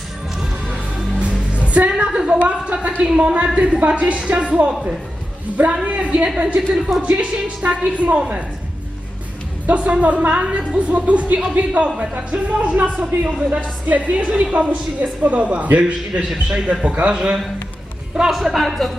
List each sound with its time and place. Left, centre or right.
1.2 s music: right
2.0 s a man's voice: centre
2.5 s a woman's voice: right
5.8 s a woman's voice: right
9.6 s a woman's voice: right
13.2 s a man's voice: centre
13.8 s a woman's voice: right
15.8 s a man's voice: centre
18.2 s speech: centre